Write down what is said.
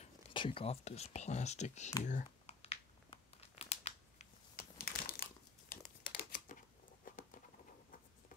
Take off this plastic here.